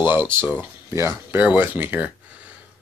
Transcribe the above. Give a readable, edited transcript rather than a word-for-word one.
Out, so yeah, bear with me here.